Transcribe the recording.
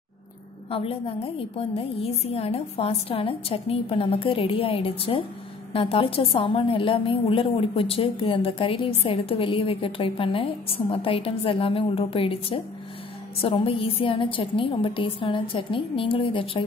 அவ்வளோதாங்க. இப்போ இந்த ஈஸியான ஃபாஸ்ட்டான சட்னி இப்போ நமக்கு ரெடி ஆயிடுச்சு. நான் தாளித்த சாமான் எல்லாமே உள்ளர ஓடி போச்சு. அந்த கறி லீவ்ஸை எடுத்து வெளியே வைக்க ட்ரை பண்ணேன். ஸோ மற்ற ஐட்டம்ஸ் எல்லாமே உள்ளே போயிடுச்சு. ஸோ ரொம்ப ஈஸியான சட்னி, ரொம்ப டேஸ்டான சட்னி. நீங்களும் இதை ட்ரை